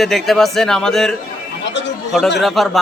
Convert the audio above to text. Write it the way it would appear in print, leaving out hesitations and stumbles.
দেখতে পাচ্ছেন আমাদের ফটোগ্রাফার।